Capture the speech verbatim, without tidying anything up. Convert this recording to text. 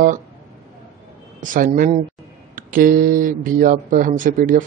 Assignment के भी आप हमसे P D F.